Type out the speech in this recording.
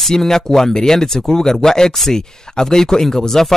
Bisimwa ku wa mbere yanditse ku rubuga rwa X avuga yuko ingabo za.